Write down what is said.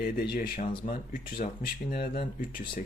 EDC şanzıman 360 bin liradan.